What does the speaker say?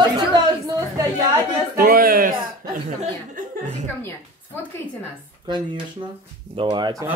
Должно стоять на столе. Иди ко мне. Иди ко мне. Сфоткайте нас. Конечно. Давайте.